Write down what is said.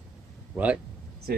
Right?